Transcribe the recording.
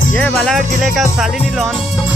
ये बालाघाट जिले का शालिनी लॉन।